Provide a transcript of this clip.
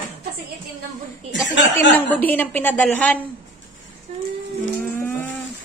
Kasi itim ng bunti. Kasi itim ng budhi ng pinadalhan.